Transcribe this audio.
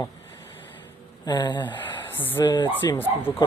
З цим.